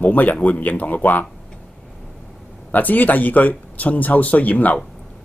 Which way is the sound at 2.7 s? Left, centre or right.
Left.